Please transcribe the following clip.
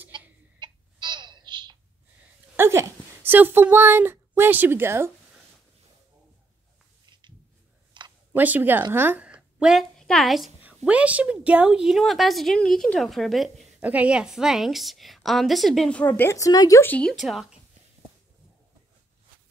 Okay, so for one, where should we go? Where should we go, huh? Where, guys, where should we go? You know what, Bowser Jr., you can talk for a bit. Okay, yeah, thanks. This has been for a bit, so now Yoshi, you talk.